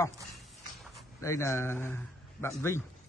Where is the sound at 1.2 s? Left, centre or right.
Centre.